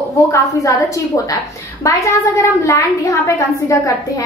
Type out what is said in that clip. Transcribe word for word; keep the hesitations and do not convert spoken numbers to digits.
वो काफी ज्यादा चीप होता है। बाय चांस अगर हम लैंड यहाँ पे कंसीडर करते हैं।